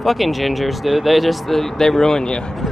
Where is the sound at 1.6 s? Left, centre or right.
Centre.